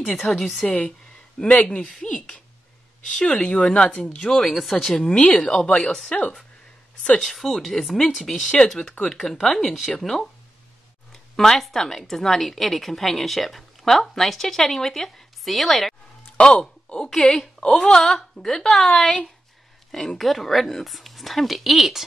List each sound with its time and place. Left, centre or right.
0.0 s speech: centre
0.7 s speech: left
3.4 s speech: left; by 4.6 s centre
4.6 s a woman's voice: centre
4.9 s speech: centre
5.8 s a woman's voice: centre
7.2 s a woman's voice: centre
11.3 s a woman's voice: centre
16.3 s speech: left
20.2 s a woman's voice: centre